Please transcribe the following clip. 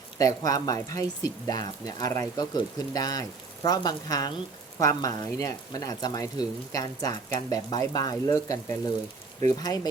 แต่ความหมายไพ่10ดาบเนี่ยอะไรก็เกิดขึ้นได้ เพราะบางครั้งความหมายเนี่ยมันอาจจะหมายถึงการจากกันแบบ bye bye เลิกกันไปเลย หรือไพ่ใบ